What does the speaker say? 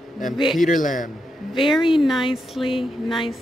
And Peter Lamb. Very nicely.